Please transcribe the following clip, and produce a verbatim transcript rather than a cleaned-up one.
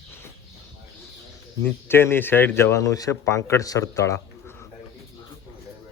નીચેની સાઈડ જવાનું છે પાંકડસર તળાવ.